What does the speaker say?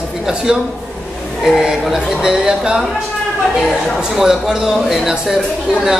Clasificación, con la gente de acá, nos pusimos de acuerdo en hacer una.